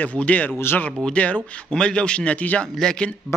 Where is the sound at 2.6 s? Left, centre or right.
Centre.